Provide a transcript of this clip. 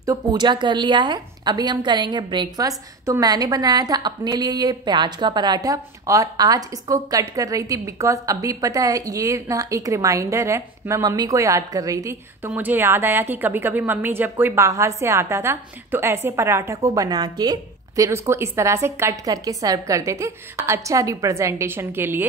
तो पूजा कर लिया है, अभी हम करेंगे ब्रेकफास्ट। तो मैंने बनाया था अपने लिए ये प्याज का पराठा और आज इसको कट कर रही थी because अभी पता है ये ना एक रिमाइंडर है, मैं मम्मी को याद कर रही थी तो मुझे याद आया कि कभी कभी मम्मी जब कोई बाहर से आता था तो ऐसे पराठा को बना के फिर उसको इस तरह से कट करके सर्व करते थे अच्छा रिप्रेजेंटेशन के लिए।